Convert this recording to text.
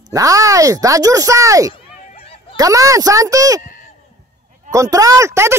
Nice, that's your side. Come on, Santi. Control, take the